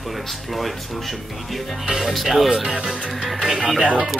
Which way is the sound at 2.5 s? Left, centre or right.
Right.